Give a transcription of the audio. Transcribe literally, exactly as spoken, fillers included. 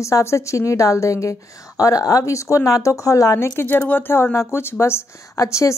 हिसाब से चीनी डाल देंगे। और अब इसको ना तो खौलाने की ज़रूरत है और ना कुछ, बस अच्छे।